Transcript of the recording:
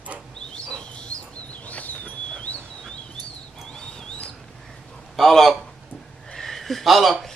Paolo. Paolo.